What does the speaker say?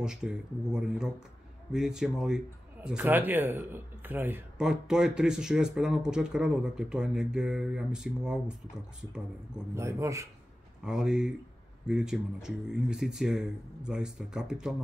Poštuje ugovoreni rok, vidjet ćemo, ali za sada. Kad je kraj? Pa to je 365 dana od početka radova, dakle to je negde, ja mislim, u avgustu kako se pada godina. Daj Bože. Ali vidjet ćemo, znači investicija je zaista kapitalna.